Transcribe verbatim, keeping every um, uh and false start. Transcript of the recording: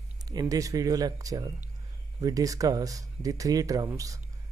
In this video lecture, we discuss the three terms.